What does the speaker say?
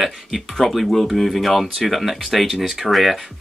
He probably will be moving on to that next stage in his career.